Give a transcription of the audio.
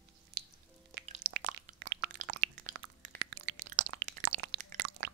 (no speech)